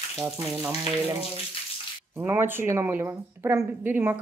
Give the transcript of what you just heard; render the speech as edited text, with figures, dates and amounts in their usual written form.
Сейчас мы ее намылим. Намочили, намыливаем. Прям бери, макай.